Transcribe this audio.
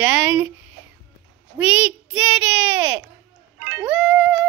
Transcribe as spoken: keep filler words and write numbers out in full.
Then we did it! Woo!